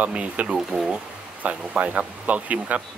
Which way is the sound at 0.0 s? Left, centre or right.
Right.